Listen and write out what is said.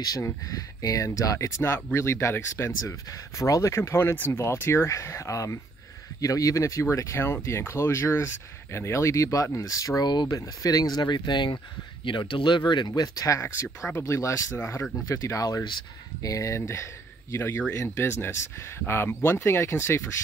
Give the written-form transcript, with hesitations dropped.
And it's not really that expensive. For all the components involved here, you know, even if you were to count the enclosures and the LED button, the strobe and the fittings and everything, you know, delivered and with tax, you're probably less than $150, and, you know, you're in business. One thing I can say for